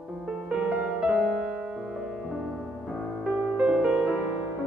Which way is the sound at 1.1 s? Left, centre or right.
Centre.